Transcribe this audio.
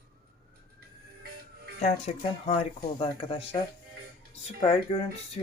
Gerçekten harika oldu arkadaşlar. Süper görüntüsü.